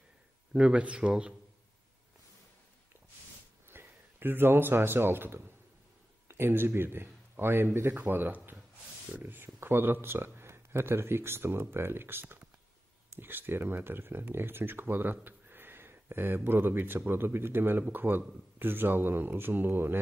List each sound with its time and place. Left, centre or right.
0.5 s speech: centre
3.6 s a man's voice: right